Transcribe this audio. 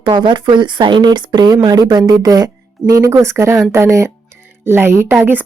Powerful cyanide spray ಮಾಡಿ ಬಂದಿದ್ದೆ ನಿನಗೋಸ್ಕರ ಅಂತಾನೆ. ಲೈಟಾಗಿ.